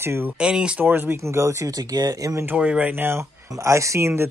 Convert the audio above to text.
to any stores we can go to to get inventory right now. I seen that